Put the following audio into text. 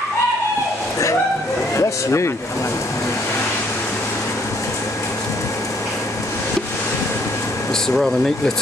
Yes, you. This is a rather neat little